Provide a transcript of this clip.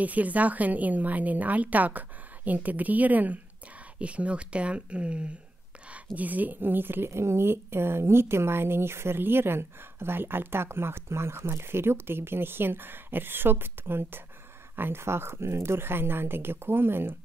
Viele Sachen in meinen Alltag integrieren. Ich möchte diese Mitte meine nicht verlieren, weil Alltag macht manchmal verrückt. Ich bin hier erschöpft und einfach durcheinander gekommen.